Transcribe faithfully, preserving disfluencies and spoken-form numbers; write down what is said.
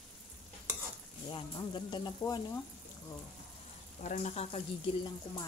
Ayan, ang ganda na po, ano? Oh, parang nakakagigil ng kumain.